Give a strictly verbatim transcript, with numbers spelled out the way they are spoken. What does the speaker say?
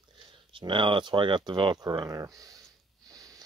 So now that's why I got the Velcro on there.